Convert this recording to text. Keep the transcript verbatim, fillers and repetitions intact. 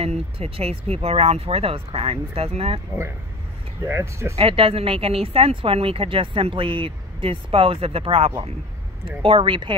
To chase people around for those crimes, doesn't it? Oh, yeah. Yeah, it's just... It doesn't make any sense when we could just simply dispose of the problem Yeah. or repair.